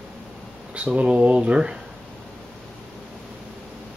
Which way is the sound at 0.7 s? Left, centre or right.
Right.